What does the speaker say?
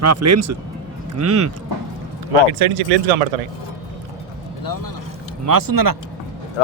Flames ఇటు side నుంచి flames కనబడుతున్నాయి. మస్తుందన్న.